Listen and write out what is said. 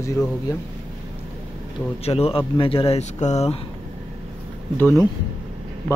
0 हो गया। तो चलो अब मैं ज़रा इसका दोनों।